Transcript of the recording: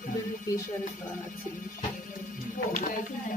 Beneficiary pa at si.